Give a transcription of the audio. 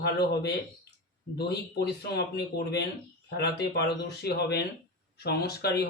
ভালো হবে। দৈহিক পরিশ্রম আপনি করবেন, খেলাতে পারদর্শী হবেন, সংস্কারী।